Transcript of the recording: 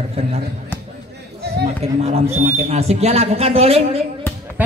Benar. Semakin malam semakin asik ya, lakukan rolling.